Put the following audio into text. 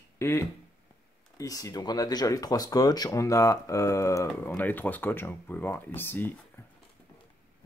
Et ici. Donc on a déjà les trois scotch, on a les trois scotch, hein, vous pouvez voir ici.